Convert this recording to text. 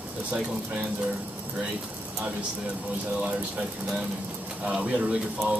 The Cyclone fans are great. Obviously, I've always had a lot of respect for them, and we had a really good following.